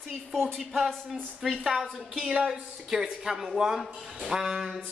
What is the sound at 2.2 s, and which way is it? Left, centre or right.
Speech, centre.